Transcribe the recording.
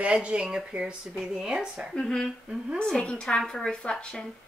Vegging appears to be the answer. Mm-hmm. Taking time for reflection.